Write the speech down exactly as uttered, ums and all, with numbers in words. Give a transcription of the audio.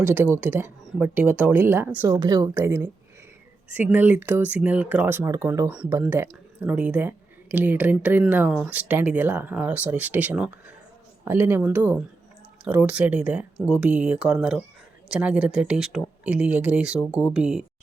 ಅವಳ ಜೊತೆಗೆ ಹೋಗ್ತಿದ್ದೆ. ಬಟ್ ಇವತ್ತು ಅವಳಿಲ್ಲ, ಸೊ ಒಬ್ಬಳೇ ಹೋಗ್ತಾಯಿದ್ದೀನಿ. ಸಿಗ್ನಲ್ ಇತ್ತು, ಸಿಗ್ನಲ್ ಕ್ರಾಸ್ ಮಾಡಿಕೊಂಡು ಬಂದೆ. ನೋಡಿ, ಇದೆ ಇಲ್ಲಿ train train stand ಇದೆಯಲ್ಲ, ಸಾರಿ ಸ್ಟೇಷನು, ಅಲ್ಲೇ ಒಂದು ರೋಡ್ ಸೈಡ್ ಇದೆ ಗೋಬಿ ಕಾರ್ನರು. ಚೆನ್ನಾಗಿರುತ್ತೆ ಟೇಸ್ಟು. ಇಲ್ಲಿ ಎಗ್ ರೈಸು, ಗೋಬಿ.